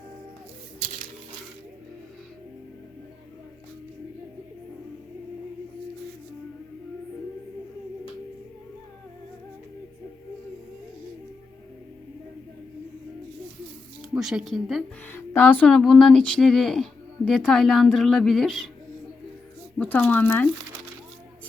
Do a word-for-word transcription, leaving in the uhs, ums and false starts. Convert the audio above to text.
Bu şekilde. Daha sonra bunların içleri detaylandırılabilir. Bu tamamen.